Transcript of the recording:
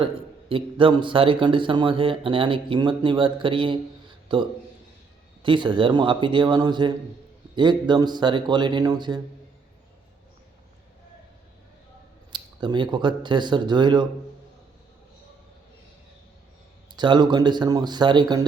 એકદમ સારી કન્ડિશનમાં છે અને આની કિંમતની વાત કરીએ તો 30,000માં આપી દેવાનું છે. એકદમ સારી ક્વોલિટીનું છે. તમે એક વખત થ્રેસર જોઈ લો, ચાલુ કન્ડિશનમાં, સારી કન્ડિશન.